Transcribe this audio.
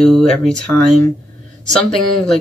Every time something like